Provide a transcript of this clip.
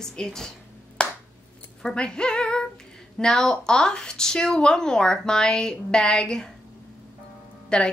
Is it for my hair. Now off to one more, my bag that I